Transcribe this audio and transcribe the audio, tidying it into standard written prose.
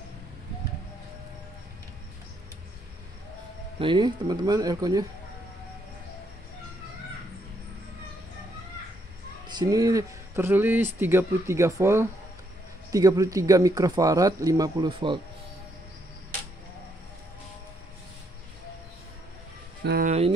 Nah, ini teman-teman elko-nya. Di sini tertulis 33 volt, 33 mikrofarad, 50 volt. Nah, ini.